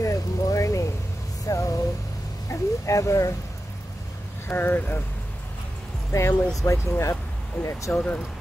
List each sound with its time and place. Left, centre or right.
0.0 s vehicle: left
1.5 s a sound: left
2.5 s speech: left
4.5 s speech: left
6.1 s speech: left